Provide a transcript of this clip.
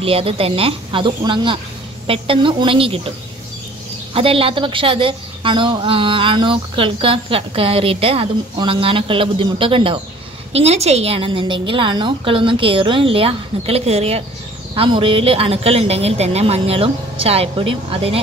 ഇല്ലാതെ തന്നെ അത് പെട്ടെന്ന് ഉണങ്ങി കിട്ടും. അതല്ലാത്ത പക്ഷെ അത് അണുക്കൾക്ക് കയറിയിട്ട് അത് ഉണങ്ങാനൊക്കെ ഉള്ള ബുദ്ധിമുട്ടൊക്കെ ഉണ്ടാവും. ഇങ്ങനെ ചെയ്യുകയാണെന്നുണ്ടെങ്കിൽ അണുക്കളൊന്നും കയറുകയില്ല. അണുക്കൾ കയറിയ ആ മുറിയിൽ അണുക്കളുണ്ടെങ്കിൽ തന്നെ മഞ്ഞളും ചായപ്പൊടിയും അതിനെ.